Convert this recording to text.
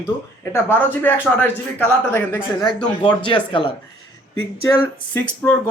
কিন্তু এটা 12 GB 128 GB. কালারটা দেখেন, দেখছেন, একদম gorgeous colour. Pixel 6 প্রোর।